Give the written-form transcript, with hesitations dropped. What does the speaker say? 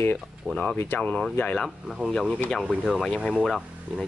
Của nó phía trong nó dày lắm, nó không giống như cái dòng bình thường mà anh em hay mua đâu. Nhìn.